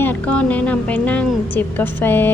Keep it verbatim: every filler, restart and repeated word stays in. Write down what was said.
ก็แนะนำไปนั่งจิบกาแฟ